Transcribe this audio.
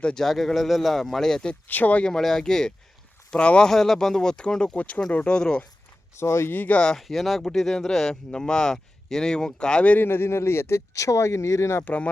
ಜಾಗಗಳಲ್ಲೆಲ್ಲ ಮಳೆ ಯಥೇಚ್ಛವಾಗಿ ಮಳೆಯಾಗಿ ಪ್ರವಾಹ ಎಲ್ಲ ಬಂದು ಒತ್ಕೊಂಡು ಕೊಚ್ಕೊಂಡು ಹೊರ್ಟೋದ್ರು. ಸೊ ಈಗ ಏನಾಗ್ಬಿಟ್ಟಿದೆ ಅಂದರೆ, ನಮ್ಮ ಏನು ಈ ಒಂದು ಕಾವೇರಿ ನದಿನಲ್ಲಿ ಯಥೇಚ್ಛವಾಗಿ ನೀರಿನ ಪ್ರಮಾಣ.